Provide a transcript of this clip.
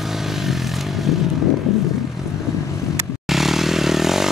(no speech)